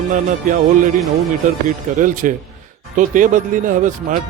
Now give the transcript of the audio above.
ત્યાં ઓલરેડી નવું metre fit કરેલ છે, તો તે બદલીને હવે સ્માર્ટ.